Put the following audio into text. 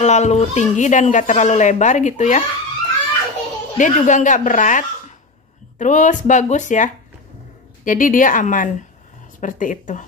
Terlalu tinggi dan nggak terlalu lebar gitu ya. Dia juga nggak berat, terus bagus ya. Jadi dia aman seperti itu.